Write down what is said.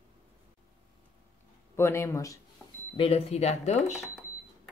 Ponemos velocidad 2.